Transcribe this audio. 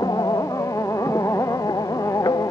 (no speech)